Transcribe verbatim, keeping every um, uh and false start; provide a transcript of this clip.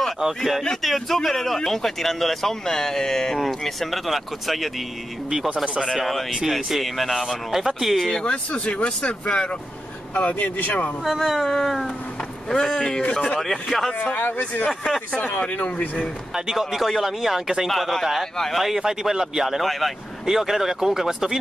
Ok. Finalmente io supereroe. Comunque, tirando le somme, eh, Mm. mi è sembrato una cozzaglia di Di cose messe assieme. Sì, sì. che si menavano. E infatti. Sì, questo sì, questo è vero. Allora, niente, dicevamo. Effetti sonori a caso. Ah, questi sono effetti sonori, non visivi. Eh, dico, dico io la mia, anche se inquadro te. Vai, vai, vai, vai. Fai, fai tipo il labiale, no? Vai, vai. Io credo che comunque questo film.